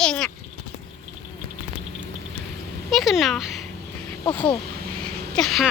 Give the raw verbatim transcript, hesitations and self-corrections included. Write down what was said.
องอะ นี่คือหนอ โอ้โห จะหา